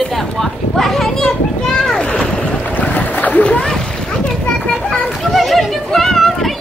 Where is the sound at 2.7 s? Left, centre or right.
Left.